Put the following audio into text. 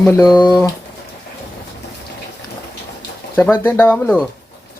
అమ్ములు, చపాతి తింటావా అమ్ములు?